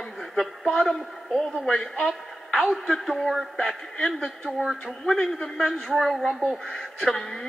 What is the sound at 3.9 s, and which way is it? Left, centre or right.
A man's voice, centre.